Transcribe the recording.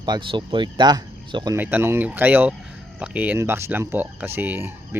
Pagsuporta. So kung may tanong kayo, paki-inbox lang po kasi.